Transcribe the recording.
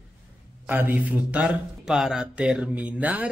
A disfrutar. Para terminar.